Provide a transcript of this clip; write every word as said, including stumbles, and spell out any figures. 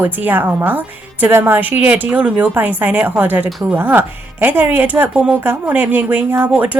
ကြည့်ရအောင်ပါ။ဂျပန်မှာရှိတဲ့တရုတ်လူမျိုးပိုင်ဆိုင်တဲ့ဟိုတယ်တစ်ခုကဧည့်သည်တွေအတွက်ပိုမိုကောင်းမွန်တဲ့မြင်ကွင်းရဖို့အတွက်။